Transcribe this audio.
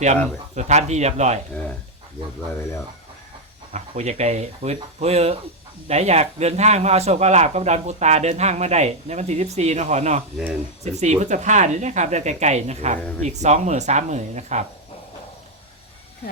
ตรียมสถานที่เรียบร้อย เออเรียบร้อยไปแล้ว อ่ะผู้อยากได้ผู้ใดอยากเดินทางมาเอาโชคเอาลาภกับดอนปูตาเดินทางมาได้ในวันที่14เนาะขอเนาะ แม่น 14พฤษภาคมนี้นะครับได้ไกลๆนะครับ อีก2มื้อ3มื้อนะครับ